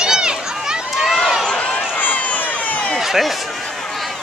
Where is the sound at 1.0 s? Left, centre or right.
Centre.